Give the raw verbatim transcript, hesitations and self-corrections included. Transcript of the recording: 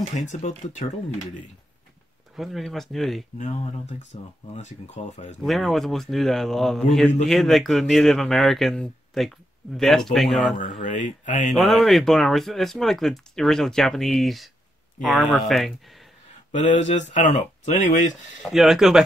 Complaints about the turtle nudity? There wasn't really much nudity. No, I don't think so. Unless you can qualify as nudity. Leon was the most nude out of all of them. He had, he had like the Native American like vest thing on. Armor, right? I know. Well, not really bone armor. It's, it's more like the original Japanese yeah. armor thing. But it was just, I don't know. So anyways. Yeah, let's go back.